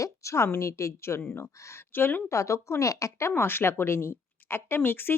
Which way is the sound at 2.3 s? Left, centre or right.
Left.